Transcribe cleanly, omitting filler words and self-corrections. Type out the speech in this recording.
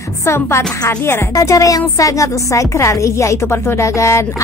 sempat hadir acara yang sangat sakral, yaitu pertunangan.